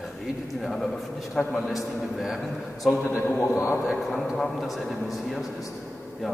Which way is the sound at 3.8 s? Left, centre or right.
Centre.